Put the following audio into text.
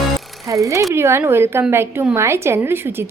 Hello everyone, welcome back to my channel Suchitra.